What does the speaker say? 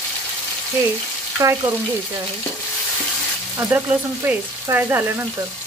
हे fry करून घ्यायचे आहे. अद्रक लसूण पेस्ट फ्राय झाल्यानंतर.